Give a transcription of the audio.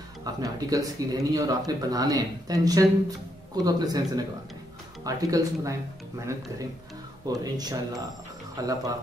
आपने आर्टिकल्स की लेनी है और आपने बनाने हैं। टेंशन को तो अपने सेंस से निकालना है। आर्टिकल्स बनाएं, मेहनत करें और इंशाअल्लाह अल्लाह पाक।